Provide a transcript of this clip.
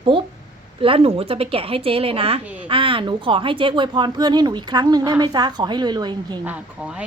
ปุ๊บ แล้วหนูจะไปแกะให้เจ๊เลยนะ โอเค หนูขอให้เจ๊อวยพรเพื่อนให้หนูอีกครั้งหนึ่งได้ไหมจ๊ะ ขอให้รวยๆเฮงๆ ขอให้